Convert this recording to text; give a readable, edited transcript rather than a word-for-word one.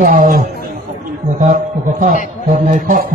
เรา นะครับสุขภาพคนในครอบครัว